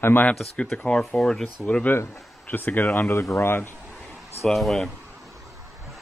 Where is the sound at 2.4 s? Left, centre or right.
Left.